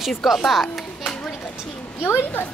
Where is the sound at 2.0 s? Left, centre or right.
Left.